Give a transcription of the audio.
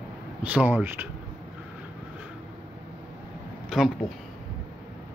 Massaged. Comfortable.